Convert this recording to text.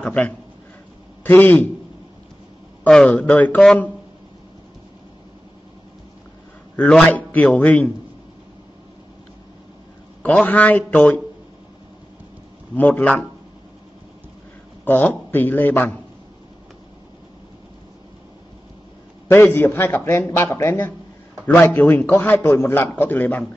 Cặp gen. Thì ở đời con loại kiểu hình có hai trội một lặn có tỷ lệ bằng. P diệp hai cặp gen, ba cặp gen nhé. Loại kiểu hình có hai trội một lặn có tỷ lệ bằng.